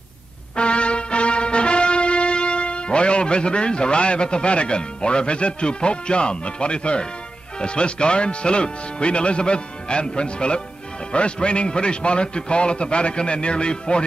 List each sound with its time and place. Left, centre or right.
0.6 s music: left
7.5 s speech: left